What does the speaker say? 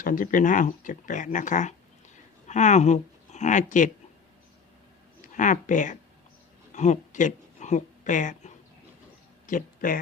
ส่วนที่เป็น5678นะคะ56 57 58 67 68 78